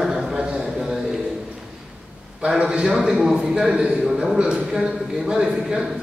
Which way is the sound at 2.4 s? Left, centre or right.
Centre.